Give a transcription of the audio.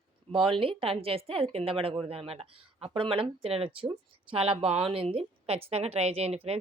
బౌల్ని టర్న్ చేస్తే అది కింద పడకూడదు అనమాట. అప్పుడు మనం తినవచ్చు. చాలా బాగుంది. ఖచ్చితంగా ట్రై చేయండి ఫ్రెండ్స్.